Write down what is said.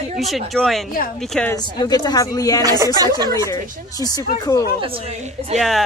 You should join because you'll get to have Leanne as your section leader. She's super cool. Yeah.